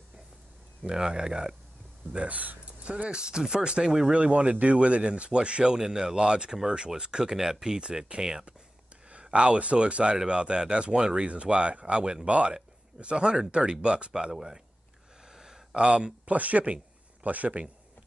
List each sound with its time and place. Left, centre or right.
0.8 s speech: centre
2.1 s speech: right; by 8.5 s centre
9.3 s speech: right; by 14.6 s centre
15.3 s a sound: centre
16.3 s speech: right